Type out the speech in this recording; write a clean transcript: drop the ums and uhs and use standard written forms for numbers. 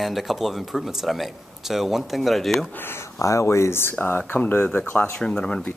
And a couple of improvements that I made. So one thing that I do, I always come to the classroom that I'm going to be